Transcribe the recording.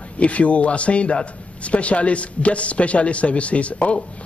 If you are saying that specialists get specialist services, oh,